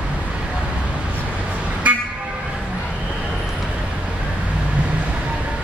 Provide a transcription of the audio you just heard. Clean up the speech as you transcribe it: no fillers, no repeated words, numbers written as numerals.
(no speech)